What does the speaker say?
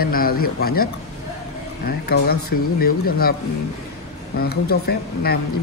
Là hiệu quả nhất. Đấy, cầu răng sứ nếu trường hợp không cho phép làm.